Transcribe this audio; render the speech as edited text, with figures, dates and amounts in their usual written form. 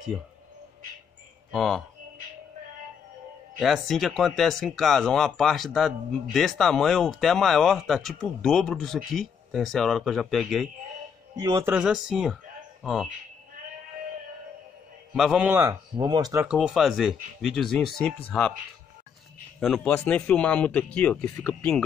Aqui, ó. Ó. É assim que acontece em casa. Uma parte desse tamanho ou até maior, tá tipo o dobro disso aqui. Tem essa aurora que eu já peguei. E outras assim, ó. Ó. Mas vamos lá, vou mostrar o que eu vou fazer. Videozinho simples, rápido. Eu não posso nem filmar muito aqui, ó, que fica pingando.